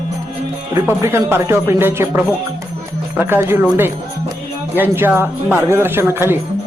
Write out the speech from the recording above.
Republican party of इंडियाचे प्रमुख प्रकाशजी लोंढे यांच्या मार्गदर्शनाखाली.